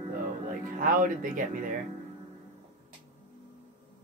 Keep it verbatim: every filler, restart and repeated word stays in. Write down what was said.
Though, like, how did they get me there?